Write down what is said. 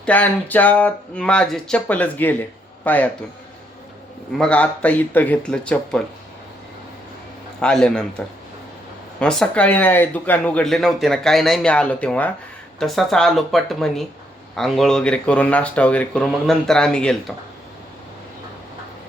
त्यांच्या माझे चप्पलच गेले पायातून. मग आत्ता इथं घेतलं चप्पल आल्यानंतर. मग सकाळी नाही दुकान उघडले नव्हते ना, काय नाही. मी आलो तेव्हा तसाच आलो पटमनी, आंघोळ वगैरे करून, नाश्ता वगैरे करून, मग नंतर आम्ही गेलतो.